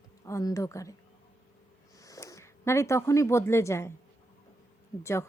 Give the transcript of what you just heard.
অন্ধকারে। নারী তখনই বদলে যায় যখন।